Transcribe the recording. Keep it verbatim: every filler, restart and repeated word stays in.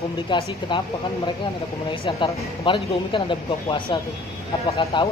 Komunikasi kenapa kan mereka kan ada komunikasi antar kemarin juga Umi kan ada buka puasa tuh. Apakah tahu?